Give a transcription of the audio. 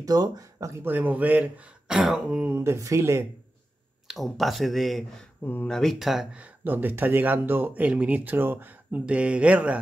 Aquí podemos ver un desfile o un pase de una vista donde está llegando el ministro de Guerra.